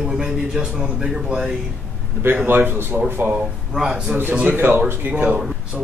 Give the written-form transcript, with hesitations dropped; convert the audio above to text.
We made the adjustment on the bigger blade. The bigger blade for the slower fall. Right. So some of the colors, key colors. So.